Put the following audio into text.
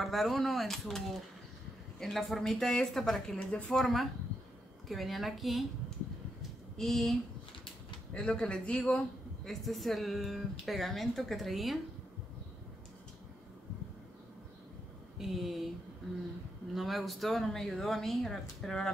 Guardar uno en la formita esta para que les dé forma, que venían aquí. Y es lo que les digo, este es el pegamento que traía. Y no me gustó, no me ayudó a mí, pero.